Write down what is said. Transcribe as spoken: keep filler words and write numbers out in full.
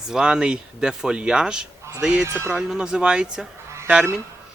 Званий дефольяж, здається, правильно називається термін.